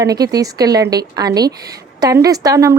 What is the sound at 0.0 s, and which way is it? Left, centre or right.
A woman's voice, centre.